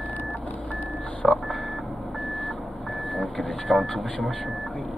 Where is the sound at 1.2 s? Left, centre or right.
Centre.